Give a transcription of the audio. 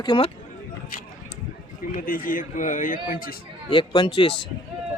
किंमत? किंमत याची 1.25. 1.25.